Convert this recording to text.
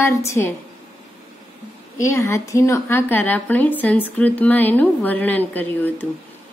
છે એ હાથીનો આકાર આપણે સંસ્કૃતમાં એનું વર્ણન કર્યું હતું.